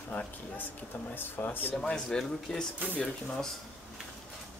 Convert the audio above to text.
Aqui, essa aqui tá mais fácil. Ele é mais velho do que esse primeiro que nós.